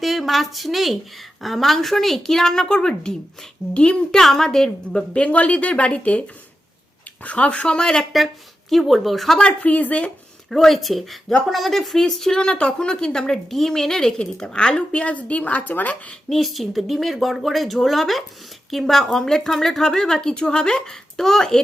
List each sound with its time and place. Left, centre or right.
0.0 s a woman's voice: centre
4.2 s a woman's voice: centre
5.1 s a woman's voice: left
8.7 s speech: centre
9.6 s a woman's voice: left
10.5 s speech: centre
12.4 s a woman's voice: left
16.3 s a woman's voice: centre